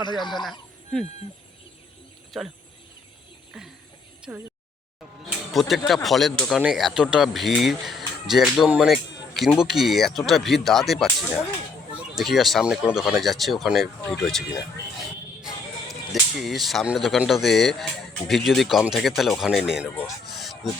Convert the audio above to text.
মাথা যন্ত্রণা। হুম হুম। চলো চলো। প্রত্যেকটা ফলের দোকানে এতটা ভিড় যে একদম মানে কিনবো কি, এতটা ভিড় দাঁড়াতে পারছি না। দেখি আর সামনে কোনো দোকানে যাচ্ছে, ওখানে ভিড় হয়েছে কিনা। দেখি সামনে দোকানটাতে ভিড় যদি কম থাকে তাহলে ওখানেই নিয়ে নেবো।